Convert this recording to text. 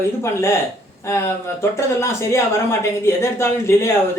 இது பண்ணல, தொட்டதெல்லாம் சரியாக வரமாட்டேங்குது, எதை எடுத்தாலும் டிலே ஆகுது.